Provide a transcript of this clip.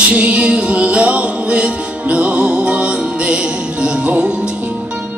You alone with no one there to hold you.